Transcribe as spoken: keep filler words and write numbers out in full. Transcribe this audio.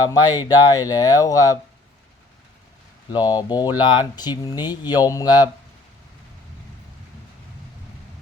ไม่ได้แล้วครับ หล่อโบราณพิมพ์นิยมครับ